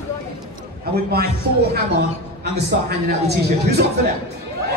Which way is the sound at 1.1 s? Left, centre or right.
Right.